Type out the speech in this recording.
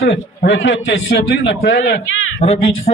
Виходьте сюди на поле, робіть фото.